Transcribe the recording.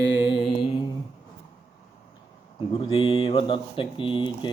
Gurudev Datta key.